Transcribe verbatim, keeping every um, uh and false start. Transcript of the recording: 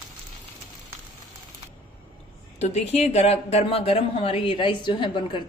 तो देखिए गर्मा गर्म हमारे ये राइस जो है बनकर।